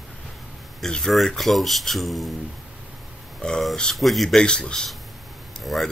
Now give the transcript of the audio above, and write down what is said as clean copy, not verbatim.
is very close to Squiggy Baseless. All right,